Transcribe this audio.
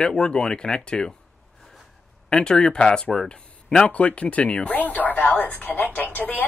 That we're going to connect to. Enter your password. Now click Continue. Ring doorbell is connecting to the